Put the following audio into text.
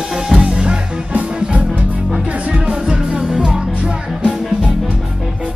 Hey, I guess you know it's in the farm track.